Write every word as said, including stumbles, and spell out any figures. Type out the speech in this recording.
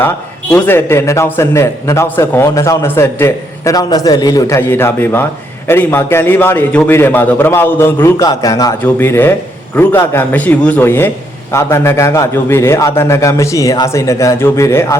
ကိုးဆယ့်တစ် နှစ်ထောင့်ဆယ့်နှစ် နှစ်ထောင့်ဆယ့်ခုနစ် နှစ်ထောင့်နှစ်ဆယ့်တစ် နှစ်ထောင့်နှစ်ဆယ့်လေးလို့ထပ်ရေးထားပေးပါ။အဲ့ဒီမှာကံလေးပါးတွေအကျိုးပေးတယ်မှာဆိုပထမဦးဆုံး group ကကံကအကျိုးပေးတယ်။ group ကကံမရှိဘူးဆိုရင်အာသန္နကံကအကျိုးပေးတယ်အာသန္နကံမရှိရင်အာစိဏကံအကျိုးပေးတယ်။